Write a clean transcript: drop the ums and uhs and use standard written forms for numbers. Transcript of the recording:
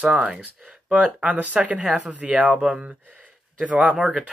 Songs. But on the second half of the album, there's a lot more guitar.